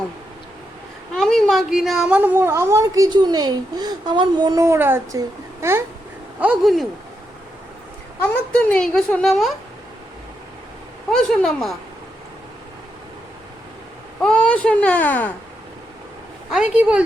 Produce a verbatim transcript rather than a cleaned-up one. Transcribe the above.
আমি মাখি না, আমার আমার কিছু নেই, আমার মনোর আছে। হ্যাঁ, ও গুনু, আমার তো নেই গো সোনা মা, ও সোনা মা, ও সোনা, আমি কি বলছি?